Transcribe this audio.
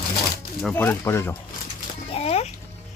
먹어. 이건 버려줘, 버려줘. 네.